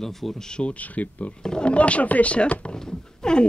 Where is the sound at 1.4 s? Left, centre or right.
Centre.